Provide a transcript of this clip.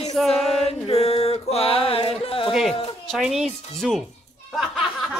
生日快乐。 Okay, Chinese zoo.